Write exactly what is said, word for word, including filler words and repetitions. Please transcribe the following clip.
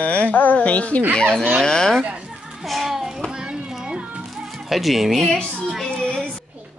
Hi, Savannah. Hi, Jamie. Here she is.